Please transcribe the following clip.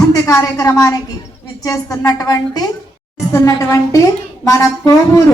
కార్యక్రమానికి విచ్చేస్తున్నటువంటి మన కోవూరు.